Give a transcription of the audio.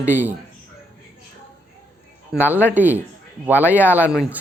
నల్లటి వలయాల నుంచి.